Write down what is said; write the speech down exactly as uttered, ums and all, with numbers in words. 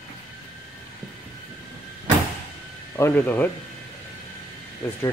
Under the hood, this journey.